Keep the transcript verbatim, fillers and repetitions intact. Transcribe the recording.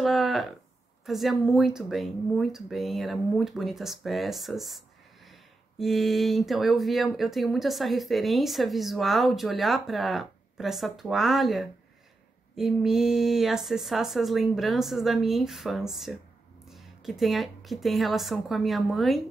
Ela fazia muito bem, muito bem, era muito bonitas as peças. E então eu via, eu tenho muito essa referência visual de olhar para essa toalha e me acessar essas lembranças da minha infância, que tem, que tem relação com a minha mãe.